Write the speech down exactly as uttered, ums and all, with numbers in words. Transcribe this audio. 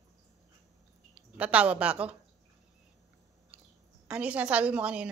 Tatawa ba ako? Ano yung sinasabi mo kanina?